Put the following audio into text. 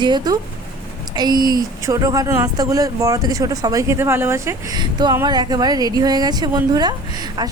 যেহেতু এই ছোটোখাটো নাস্তাগুলো বড় থেকে ছোটো সবাই খেতে ভালোবাসে। তো আমার একেবারে রেডি হয়ে গেছে বন্ধুরা।